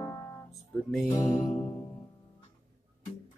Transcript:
but me.